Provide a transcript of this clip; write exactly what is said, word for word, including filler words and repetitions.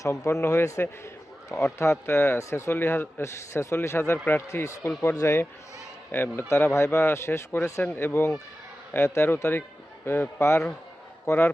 সম্পন্ন হয়েছে। অর্থাৎ ছেচল্লিশ ছেচল্লিশ হাজার প্রার্থী স্কুল পর্যায়ে তারা ভাইবা শেষ করেছেন এবং তেরো তারিখ পার করার।